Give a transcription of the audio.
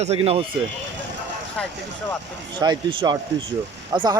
বেচা কিনা হচ্ছে? 3700, 3800। 3700, 3800। আচ্ছা।